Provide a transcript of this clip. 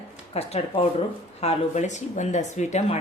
Custard powder, ಹಾಲು ಬಳಸಿ ಒಂದು ಸ್ವೀಟ ಮಾಡಿ.